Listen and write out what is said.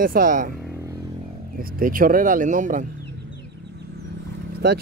Esa chorrera le nombran. Está